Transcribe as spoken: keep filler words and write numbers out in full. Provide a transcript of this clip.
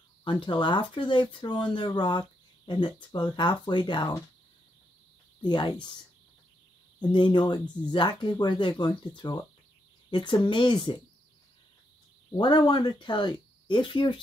until after they've thrown their rock and it's about halfway down the ice. And they know exactly where they're going to throw it. It's amazing. What I want to tell you, if you're